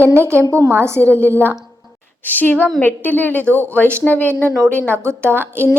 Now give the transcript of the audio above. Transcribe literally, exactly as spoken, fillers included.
ಕೆನ್ನೆ ಕೆಂಪು ಮಾಸಿರಲಿಲ್ಲ. ಶಿವಂ ಮೆಟ್ಟಿಲು ಇಳಿದು ವೈಷ್ಣವಿಯನ್ನು ನೋಡಿ ನಗುತ್ತಾ.